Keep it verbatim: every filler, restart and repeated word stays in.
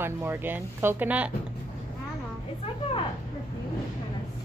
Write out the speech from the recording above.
One, Morgan. Coconut? I don't know. It's like a perfume kind of.